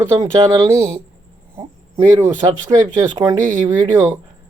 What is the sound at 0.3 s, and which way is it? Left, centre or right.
Speech, centre.